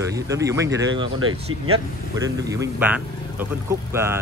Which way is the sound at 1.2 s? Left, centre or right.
Right.